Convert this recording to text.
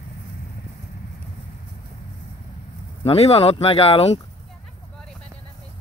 Na mi van ott, megállunk?